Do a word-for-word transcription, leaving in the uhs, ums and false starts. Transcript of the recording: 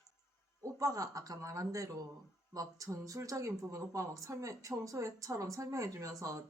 오빠가 아까 말한 대로 막 전술적인 부분 오빠가 막 설명, 평소에처럼 설명해주면서.